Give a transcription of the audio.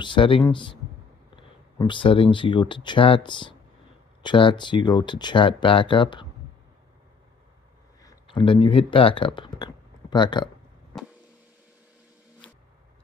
Settings. From settings, you go to chats. Chats, you go to chat backup. And then you hit backup. Backup.